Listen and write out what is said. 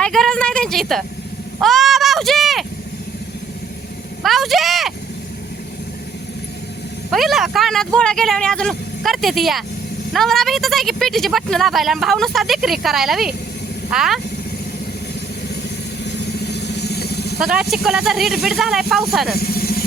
काय गरज नाही त्यांची इथं. ओ भाऊजी, भाऊजी, पहिलं कानात गोळा गेल्या आणि अजून करते ती या. नवरा बी इथंच आहे की पेटीची बटणं दाबायला आणि भाऊ नुसता देखरेख करायला बी. हा सगळा चिखलाचा रीडबीड झालाय पावसानं.